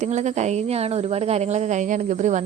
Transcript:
കഴിഞ്ഞാണ്, ഒരുപാട് കാര്യങ്ങളൊക്കെ കഴിഞ്ഞാണ് ഗബ്രി വന്നത്.